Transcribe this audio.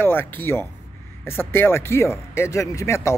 Aqui, ó. Essa tela aqui, ó, é de metal.